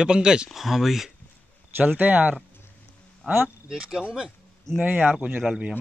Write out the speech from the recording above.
पंकज। हाँ भाई। चलते हैं यार। हाँ देख के आऊँ मैं? नहीं यार कुंजलाल भैया।